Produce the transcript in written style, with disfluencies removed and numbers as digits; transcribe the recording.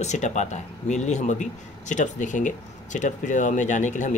Setup आता है। Mainly हम अभी सेटअप्स देखेंगे। सेटअप में जाने के लिए हम।